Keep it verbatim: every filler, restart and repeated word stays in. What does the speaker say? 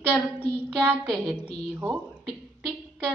करती क्या कहती हो, टिक टिक.